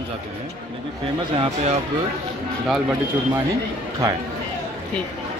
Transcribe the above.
जाते हैं, लेकिन फेमस यहाँ पे आप दाल बाटी चूरमा ही खाएं। ठीक।